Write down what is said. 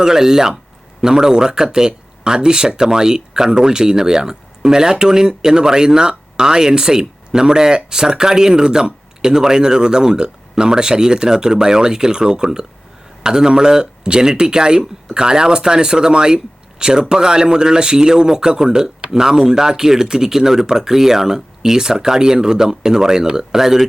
കളെല്ലാം നമ്മുടെ ഉറക്കത്തെ അതിശക്തമായി കൺട്രോൾ ചെയ്യുന്നവയാണ്. മെലാറ്റോണിൻ എന്ന് പറയുന്ന ആ എൻസൈം നമ്മുടെ സർക്കാഡിയൻ റിതം എന്ന് പറയുന്നൊരു റിതമുണ്ട്. നമ്മുടെ ശരീരത്തിനകത്തൊരു ബയോളജിക്കൽ ക്ലോക്കുണ്ട്. അത് നമ്മൾ ജനറ്റിക്കായും കാലാവസ്ഥാനുസൃതമായും ചെറുപ്പകാലം മുതലുള്ള ശീലവുമൊക്കെ കൊണ്ട് നാം ഉണ്ടാക്കിയെടുത്തിരിക്കുന്ന ഒരു പ്രക്രിയയാണ് ഈ സർക്കാഡിയൻ റിതം എന്ന് പറയുന്നത്. അതായത് ഒരു